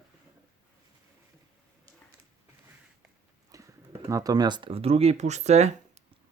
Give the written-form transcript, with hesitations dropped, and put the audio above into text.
Natomiast w drugiej puszce.